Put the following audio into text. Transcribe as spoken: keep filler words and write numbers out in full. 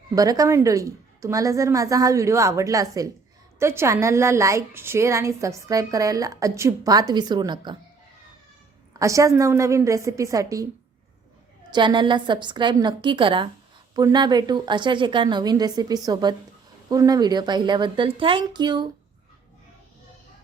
बरं का मंडळी, तुम्हाला जर माझा हा व्हिडिओ आवडला असेल तर चॅनलला लाईक, शेअर आणि सबस्क्राईब करायला अजिबात विसरू नका. अशाच नवनवीन रेसिपीसाठी चॅनलला सबस्क्राईब नक्की करा. पुन्हा भेटू अशाच एका नवीन रेसिपीसोबत. पूर्ण व्हिडिओ पाहिल्याबद्दल thank you.